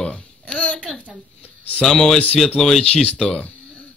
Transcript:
Как там? Самого светлого и чистого.